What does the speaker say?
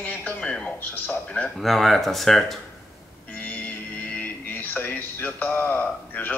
Ninguém também, irmão, você sabe, né? Não, é, tá certo. E isso aí já tá. Eu já